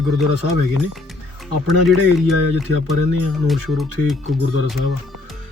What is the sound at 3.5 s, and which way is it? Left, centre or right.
Speech, centre.